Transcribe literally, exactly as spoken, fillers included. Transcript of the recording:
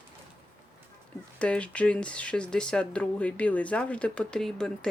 Теж джинс шістдесят другий, білий завжди потрібен.